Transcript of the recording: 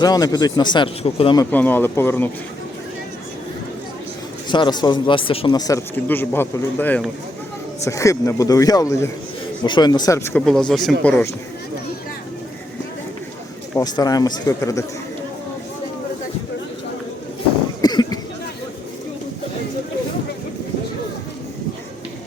Вже вони підуть на Сербську, куди ми планували повернути. Зараз вас здасться, що на Сербській дуже багато людей, але це хибне буде уявлення, бо щойно Сербська була зовсім порожня. Постараємось випередити.